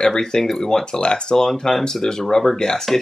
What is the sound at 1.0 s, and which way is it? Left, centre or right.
Speech, left.